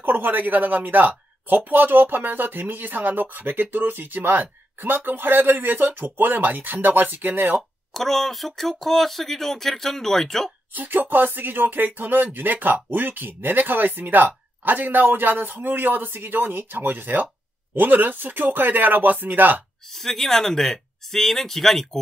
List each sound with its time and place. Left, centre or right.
0.0 s speech: right
7.9 s speech: centre
10.7 s speech: right
19.9 s speech: centre